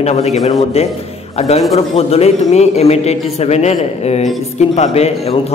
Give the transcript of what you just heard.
আমাদের গেমের মধ্যে। আর ড্রয়িং করার বদলেই তুমি M887-এর স্কিন পাবে এবং।